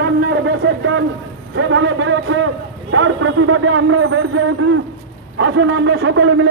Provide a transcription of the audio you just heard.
রান্নার গ্যাসের দাম যেভাবে বেড়েছে তার প্রতিবাদে আমরা গর্জে উঠি। আসুন আমরা সকলে মিলে।